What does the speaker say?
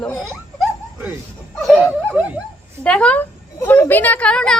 দেখো, কোন বিনা কারণে।